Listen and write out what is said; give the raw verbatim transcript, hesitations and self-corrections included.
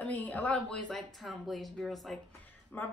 I mean, a lot of boys like tomboyish girls. Like my